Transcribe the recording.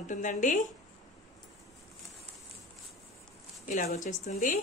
ఉంటుందండి. ఇలాగ వచ్చేస్తుంది.